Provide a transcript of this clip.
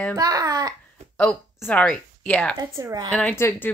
Bye. Oh, sorry. Yeah. That's a wrap. And I took too